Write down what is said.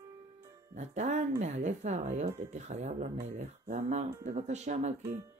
נתן מאלף האריות את החייו למלך ואמר, בבקשה מלכי.